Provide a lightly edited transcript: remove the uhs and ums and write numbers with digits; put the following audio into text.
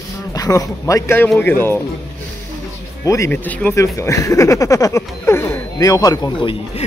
毎回思うけど、ボディめっちゃ低く乗せるっすよね。ネオファルコンといい。